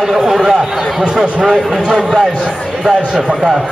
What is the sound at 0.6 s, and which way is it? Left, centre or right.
Speech, right.